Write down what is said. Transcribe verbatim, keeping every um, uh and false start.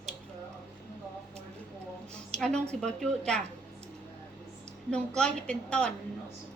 อนงสิบจุจ้ะ นงก้อยที่เป็นตอน